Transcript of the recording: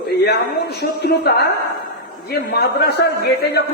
এমন শত্রুতা যে মাদ্রাসার গেটে যখন